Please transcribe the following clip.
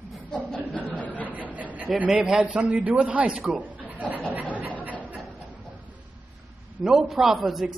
It may have had something to do with high school. No prophets.